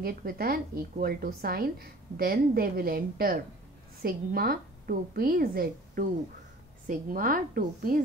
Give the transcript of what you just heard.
It with an equal to sign. Then they will enter sigma 2pz2, sigma 2p.